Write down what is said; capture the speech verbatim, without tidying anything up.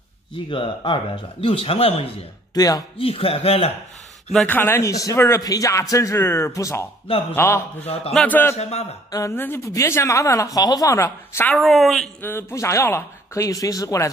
一个二百算六千块嘛一斤。对呀，一块块的。那看来你媳妇儿这陪嫁真是不少。那不少啊，不少。那这嫌麻烦。嗯，那你不别嫌麻烦了，好好放着，啥时候呃不想要了，可以随时过来。